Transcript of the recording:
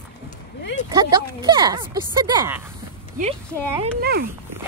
Hva dere spiser det? Du ser meg.